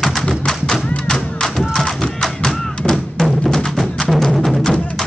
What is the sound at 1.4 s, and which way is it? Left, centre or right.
Music, centre.